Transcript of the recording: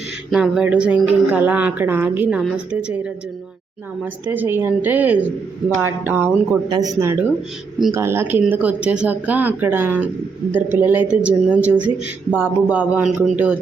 నవ్వాడు. సో ఇంక అలా అక్కడ ఆగి నమస్తే చేయరా జున్ను, నమస్తే చెయ్యి అంటే ఆవును కొట్టేస్తున్నాడు. ఇంకా అలా కిందకు వచ్చేసాక అక్కడ ఇద్దరు పిల్లలైతే జున్నుని చూసి బాబు బాబు అనుకుంటూ.